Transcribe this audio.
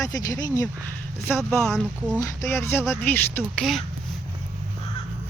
15 гривнів за банку. То я взяла дві штуки.